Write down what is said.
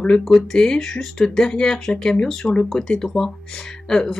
Le côté, juste derrière Jacques Amyot, sur le côté droit.